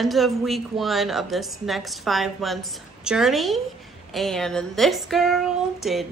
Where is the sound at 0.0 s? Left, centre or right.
Centre.